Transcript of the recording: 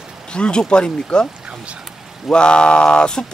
불족발입니까? 감사합니다. 와,